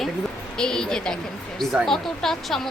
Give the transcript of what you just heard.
এই যে দেখেন কতটা চমৎকার।